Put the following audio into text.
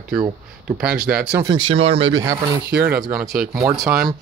To patch that. Something similar may be happening here. That's going to take more time.